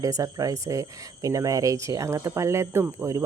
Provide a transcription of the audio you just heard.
Surprise, പിന്നെ marriage, അങ്ങനത്തെ പലതും.